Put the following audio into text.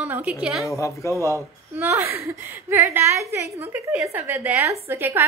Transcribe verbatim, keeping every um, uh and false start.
Não, o que que é? É o rabo do cavalo. Não, verdade, gente. Nunca que eu ia saber dessa. Que qual